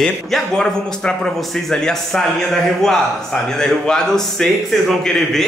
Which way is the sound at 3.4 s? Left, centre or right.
Centre.